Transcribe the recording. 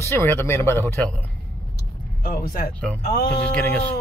See, we have to meet him by the hotel though. Oh, is that? So, because he's getting us.